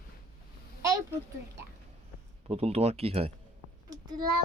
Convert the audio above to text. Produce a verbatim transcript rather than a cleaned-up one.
এই পুতুলটা। পুতুল তোমার কি হয়? পুতুল।